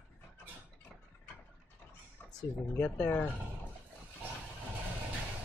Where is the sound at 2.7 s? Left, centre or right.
Centre.